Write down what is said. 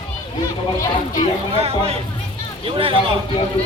เรียนกรรมการเตรียมนะครับกอง เตรียม